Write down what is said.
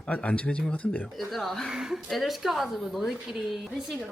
아, 안 친해진 것 같은데요. 얘들아, 애들 시켜가지고 너네끼리 회식을.